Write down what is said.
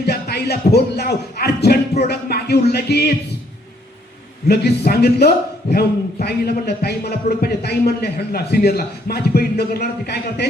तुझ्या ताईला फोन लाव, अर्जंट प्रोडक्ट मागेव लगेच. लगेच सांगितलं ह्या ताईला. म्हणलं, ताई, मला प्रोडक्ट पाहिजे. ताई म्हणल्या ह्यांना, सिनियरला, माझी बहीण नगरला राहते, काय करते?